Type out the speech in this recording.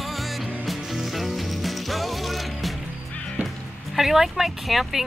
How do you like my camping